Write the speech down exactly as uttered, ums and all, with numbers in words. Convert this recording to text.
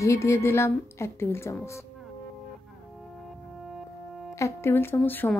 ঘি দিয়ে দিলাম এক টেবিল চামচ। এক টেবিল চামচ সমান।